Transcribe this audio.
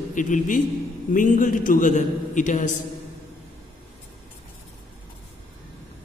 It will be mingled together. It has.